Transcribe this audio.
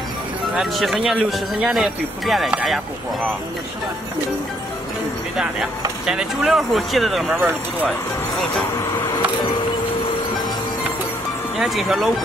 看70年、60、70年代最普遍的家家户户啊。最大的，现在90后记得这个买卖都不多了，共享。你看这些老。